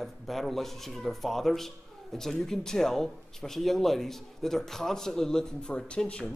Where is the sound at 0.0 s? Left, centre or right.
Centre.